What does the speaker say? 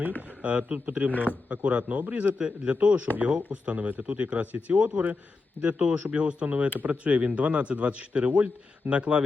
Тут потрібно акуратно обрізати для того, щоб його встановити. Тут якраз є ці отвори для того, щоб його встановити. Працює він 12-24 вольт на клаві.